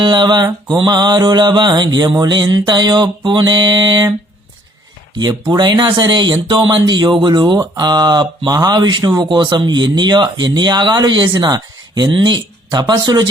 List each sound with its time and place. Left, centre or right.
0.0 s speech: right
5.5 s speech: right
7.6 s speech: right